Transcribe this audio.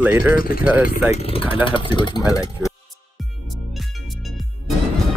Later because I kind of have to go to my lecture.